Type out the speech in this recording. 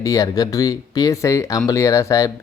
DR Gadhvi, PSI Ambaliyara Saheb.